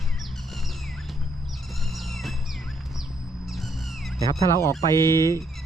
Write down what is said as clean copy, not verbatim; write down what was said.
นะครับถ้าเราออกไป